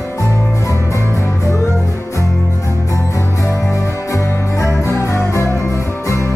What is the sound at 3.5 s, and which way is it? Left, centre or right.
Music, left.